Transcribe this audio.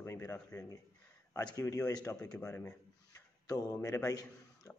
वहीं पे रख देंगे। आज की वीडियो है इस टॉपिक के बारे में। तो मेरे भाई,